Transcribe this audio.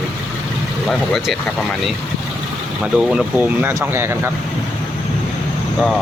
106 107ครับประมาณนี้ มาดูอุณหภูมิหน้าช่องแอร์กันครับ ก็